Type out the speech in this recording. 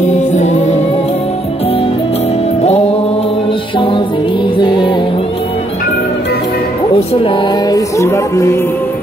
Aux Champs-Élysées, au soleil, sous la pluie.